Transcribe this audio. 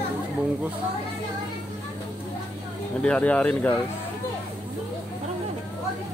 Sebungkus. Ini di hari-hari nih guys.